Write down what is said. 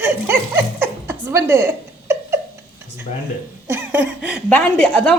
Husband. Band. Band அதான்.